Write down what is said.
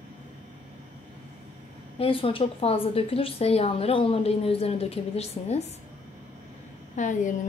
En son çok fazla dökülürse yanlara onları da yine üzerine dökebilirsiniz. Her yerine.